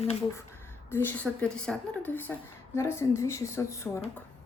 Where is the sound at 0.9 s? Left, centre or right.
Centre.